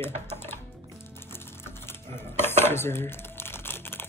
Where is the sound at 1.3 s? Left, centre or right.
Left.